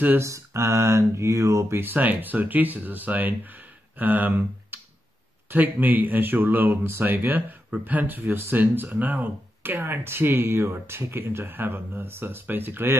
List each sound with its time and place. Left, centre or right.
0.2 s speech: right
1.8 s speech: right